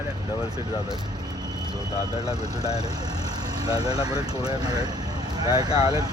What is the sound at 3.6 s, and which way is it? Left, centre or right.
Speech, centre.